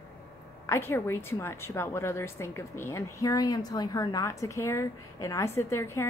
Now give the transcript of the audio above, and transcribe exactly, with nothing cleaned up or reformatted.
I care way too much about what others think of me, and here I am telling her not to care, and I sit there caring.